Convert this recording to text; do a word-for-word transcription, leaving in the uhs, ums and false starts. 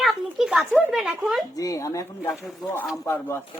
আপনি কি গাছে উঠবেন এখন? জি, আমি এখন গাছে উঠবো, আম পারবো আজকে।